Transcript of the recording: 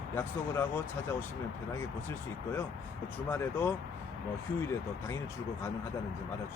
약속을 하고 찾아오시면 편하게 보실 수 있고요. 주말에도 뭐 휴일에도 당일 출고 가능하다는 점 알아주시면.